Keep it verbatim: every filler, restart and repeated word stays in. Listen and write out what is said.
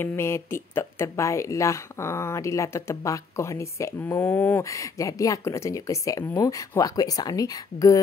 Meme TikTok terbaik lah. Ha, di latar terbakoh ni sekmu. Jadi aku nak tunjuk ke sekmu, hok aku esok ni.